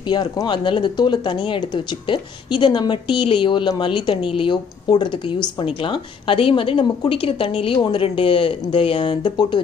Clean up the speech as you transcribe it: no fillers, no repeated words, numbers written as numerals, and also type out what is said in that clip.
இருக்கும். அதனால இந்த தோலை தனியாக எடுத்து வச்சுக்கிட்டு இதை நம்ம டீலேயோ இல்லை மல்லி தண்ணியிலையோ போடுறதுக்கு யூஸ் பண்ணிக்கலாம். அதே மாதிரி நம்ம குடிக்கிற தண்ணியிலையோ 1-2 இந்த இதை போட்டு.